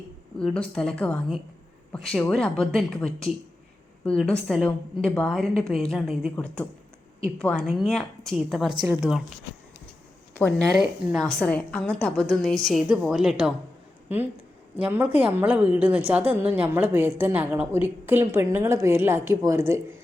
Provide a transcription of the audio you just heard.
വീടും സ്ഥലമൊക്കെ വാങ്ങി. പക്ഷേ ഒരു അബദ്ധം എനിക്ക് പറ്റി. വീടും സ്ഥലവും എന്റെ ഭാര്യന്റെ പേരിലാണ് എഴുതി കൊടുത്തു. ഇപ്പോൾ അനങ്ങിയ ചീത്ത പറച്ചിലിതുവാണ്. പൊന്നാരെ നാസറെ, അങ്ങനത്തെ അബദ്ധം നീ ചെയ്തു പോലെ കേട്ടോ. ഞമ്മൾക്ക് നമ്മളെ വീടെന്ന് വെച്ചാൽ അതൊന്നും നമ്മളെ പേരിൽ തന്നെ ആകണം. ഒരിക്കലും പെണ്ണുങ്ങളെ പേരിലാക്കി പോരുത്.